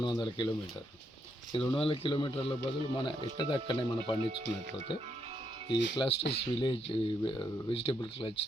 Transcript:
200 కిలోమీటర్లు. ఈ 200 కిలోమీటర్ల బదులు మన ఎక్కడక్కడనే మనం పండించుకున్నట్లయితే ఈ clusters village vegetable.